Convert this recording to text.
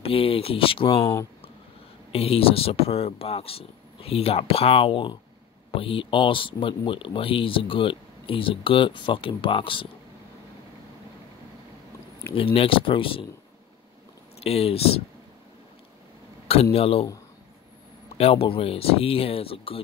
Big, he's strong, and he's a superb boxer. He got power, but he's a good fucking boxer. The next person is Canelo Alvarez. He has a good